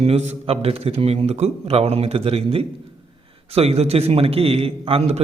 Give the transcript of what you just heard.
News updates అయితే మీ ముందుకు రావడం అయితే జరిగింది. సో ఇది వచ్చేసి మనకి ఆంధ్రప్రదేశ్.